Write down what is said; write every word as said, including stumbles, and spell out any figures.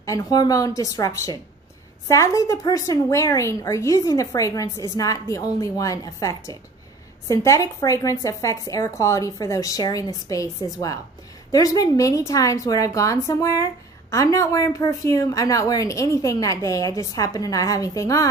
And hormone disruption. Sadly, the person wearing or using the fragrance is not the only one affected. Synthetic fragrance affects air quality for those sharing the space as well. There's been many times where I've gone somewhere, I'm not wearing perfume, I'm not wearing anything that day, I just happen to not have anything on.